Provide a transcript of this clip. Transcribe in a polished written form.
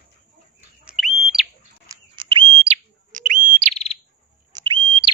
(no speech)